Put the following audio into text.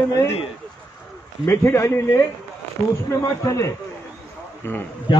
में मेथी डाली ले तो उसमें मत चले।